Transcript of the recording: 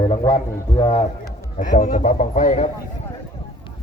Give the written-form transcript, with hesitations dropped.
รางวัลเพื่อให้เจ้าฉบับบั้งไฟครับ